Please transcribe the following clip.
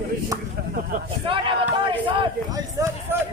Son, motor, son!